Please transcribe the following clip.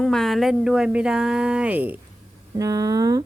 มาเล่นด้วยไม่ได้ นะ